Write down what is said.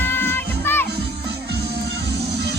Depan.